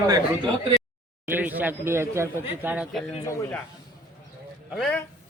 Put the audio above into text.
23/7/2025 કાળા કલર. હવે.